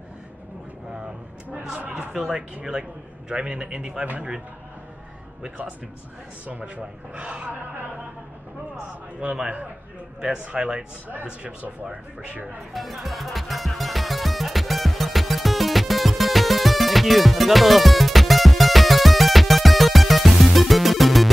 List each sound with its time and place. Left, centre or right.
1.5 s a sound: right
2.1 s speech: centre
2.6 s a man's voice: centre
6.4 s speech: right
7.2 s a man's voice: right
8.7 s a man's voice: right
11.9 s speech: right
12.7 s music: centre